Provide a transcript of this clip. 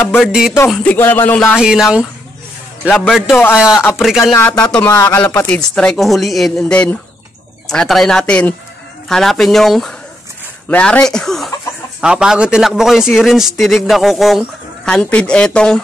Bird dito, hindi ko alam anong lahi ng lovebird to. African na ata to mga kalapatids. Try ko huliin and then try natin hanapin yung may-ari. Pagod tinakbo ko yung syringe, tinignan ko kung handfeed etong.